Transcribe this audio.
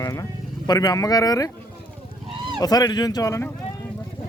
మరి మీ అమ్మగారు ఎవరు? ఒకసారి ఇటు చూపించవాలని.